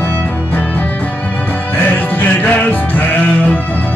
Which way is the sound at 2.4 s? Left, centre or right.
Left.